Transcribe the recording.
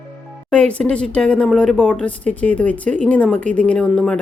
പേഴ്സിന്റെ ചുറ്റാകെ നമ്മളൊരു border stitch ചെയ്ത് വെച്ച് ഇനി നമുക്ക് ഇതിങ്ങനെ ഒന്ന്.